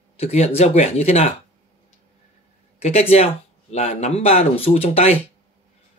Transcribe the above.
Thực hiện gieo quẻ như thế nào? Cái cách gieo là nắm 3 đồng xu trong tay.